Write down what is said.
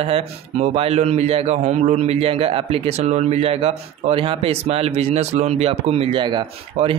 है, mobile loan मिल जाएगा, home loan मिल जाएगा, एप्लीकेशन लोन मिल जाएगा और यहाँ पे small business loan भी आपको मिल जाएगा। और।